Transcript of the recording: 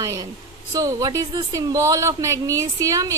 ion. So what is the symbol of magnesium?